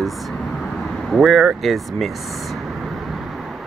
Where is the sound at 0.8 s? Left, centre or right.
Centre.